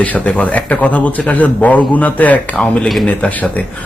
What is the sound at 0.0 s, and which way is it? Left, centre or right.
A man's voice, left.